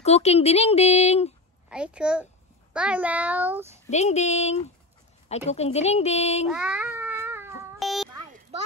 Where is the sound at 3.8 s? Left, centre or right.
Centre.